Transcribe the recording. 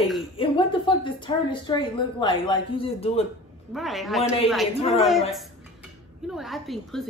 And what the fuck does turning straight look like? Like you just do it right 180 and turn right. You know what? I think pussy.